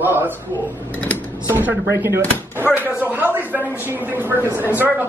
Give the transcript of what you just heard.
Wow, that's cool. Someone tried to break into it. Alright guys, so how these vending machine things work is, and sorry about